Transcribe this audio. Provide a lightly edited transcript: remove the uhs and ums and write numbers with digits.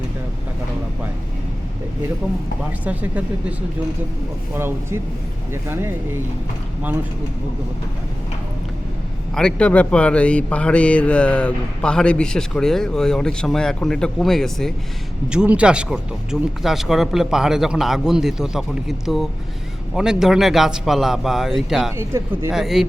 এটা টাকাটা ওরা পায়। তো এরকম বাঁশ চাষের ক্ষেত্রে কিছু জমতে করা উচিত যেখানে এই মানুষ উদ্বুদ্ধ হতে পারে। আরেকটা ব্যাপার, এই পাহাড়ে বিশেষ করে ওই অনেক সময়, এখন এটা কমে গেছে, জুম চাষ করতো। জুম চাষ করার ফলে পাহাড়ে যখন আগুন দিত তখন কিন্তু অনেক ধরনের গাছপালা বা এইটা এইটা ক্ষতি। হ্যাঁ, এই।